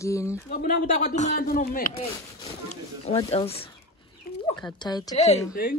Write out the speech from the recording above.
What else? Kataiti.